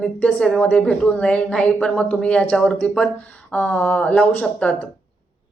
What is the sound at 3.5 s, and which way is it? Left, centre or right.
Speech, left.